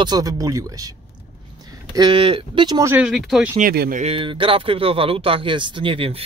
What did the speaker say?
To, co wybuliłeś. Być może, jeżeli ktoś, nie wiem, gra w kryptowalutach, jest, nie wiem,